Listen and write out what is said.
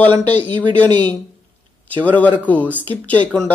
కావాలంటే ఈ వీడియోని చివరి వరకు స్కిప్ చేయకుండా.